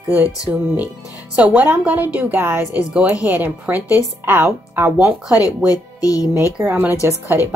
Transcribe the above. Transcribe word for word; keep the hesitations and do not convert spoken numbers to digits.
good to me. So what I'm gonna do, guys, is go ahead and print this out. I won't cut it with the maker. I'm gonna just cut it.